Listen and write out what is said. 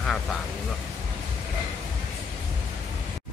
53เนาะ